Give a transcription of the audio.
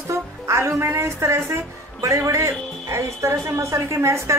दोस्तों आलू मैंने इस तरह से बड़े बड़े इस तरह से मसल के मैश कर।